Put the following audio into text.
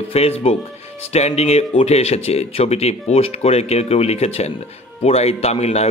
Facebook স্ট্যান্ডিংয়ে উঠে এসেছে। ছবিটি পোস্ট করে কেউ কেউ লিখেছেন, পুরাই তামিল নায়ক।